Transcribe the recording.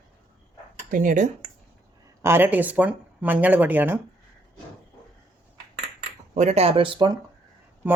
പിന്നീട് അര ടീസ്പൂൺ മഞ്ഞൾ പൊടിയാണ്. 1 table spoon.